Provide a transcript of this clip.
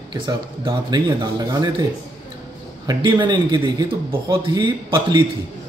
कि साहब दांत नहीं है, दांत लगाने थे। हड्डी मैंने इनकी देखी तो बहुत ही पतली थी।